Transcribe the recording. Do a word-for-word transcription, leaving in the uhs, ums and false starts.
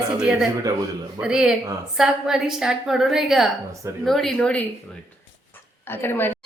ಅದ. ಎಕ್ಸಿಬಿಟ್ ಆಗೋದಿಲ್ಲ, but ರೀ, ಸಾಕ್ ಮಾಡಿ, ಸ್ಟಾರ್ಟ್ ಮಾಡೋಣ ಈಗ. ಸರಿ. ನೋಡಿ ನೋಡಿ. ರೈಟ್. ಆ ಕಡೆ ಮಾಡಿ.